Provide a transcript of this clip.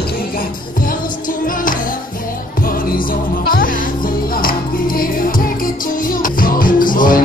Got fellas to my left, honey's on my the lobby. Take it to you.